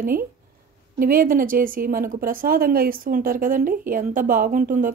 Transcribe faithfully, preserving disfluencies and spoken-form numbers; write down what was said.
అని నివేదన చేసి మనకు ప్రసాదంగా ఇస్తూ ఉంటారు కదండి. ఎంత బాగుంటుందో.